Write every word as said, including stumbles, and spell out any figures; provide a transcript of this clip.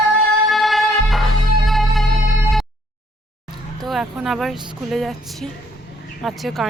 তো এখন আবার স্কুলে যাচ্ছি। আজকে।